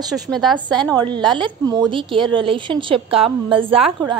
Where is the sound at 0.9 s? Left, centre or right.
Centre.